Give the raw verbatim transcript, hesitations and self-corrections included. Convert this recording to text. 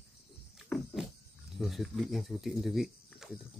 Susut bi yang suti itu bi.